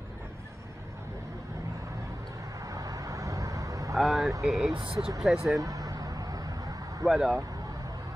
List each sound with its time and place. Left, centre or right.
2.6 s vehicle: right
3.9 s vehicle: centre
4.4 s speech: centre
5.6 s vehicle: right
7.1 s speech: centre